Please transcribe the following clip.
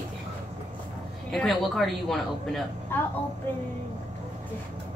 And Quinn, what card do you want to open up? I'll open this.